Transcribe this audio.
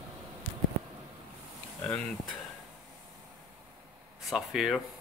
And sapphire.